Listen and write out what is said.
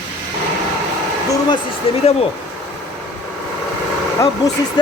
Durma sistemi de bu. Ha, bu sistem.